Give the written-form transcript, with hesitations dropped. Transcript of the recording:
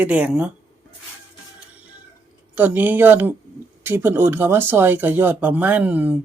แดงเนาะ ตอนนี้ยอดที่เพิ่นโอนเข้ามาซอยก็ยอดประมาณ